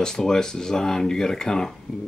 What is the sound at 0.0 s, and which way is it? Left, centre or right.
Speech, centre.